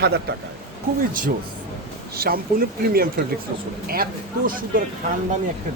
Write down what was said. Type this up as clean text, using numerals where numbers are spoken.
1000 টাকায়। খুবই জোস, সম্পূর্ণ প্রিমিয়াম ফেব্রিক্সের উপরে। এত সুন্দর খানদানি একটা।